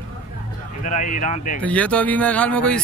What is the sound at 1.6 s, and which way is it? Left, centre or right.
Speech, centre.